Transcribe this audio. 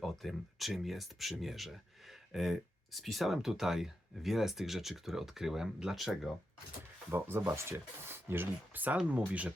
O tym, czym jest przymierze. Spisałem tutaj wiele z tych rzeczy, które odkryłem. Dlaczego? Bo zobaczcie, jeżeli psalm mówi, że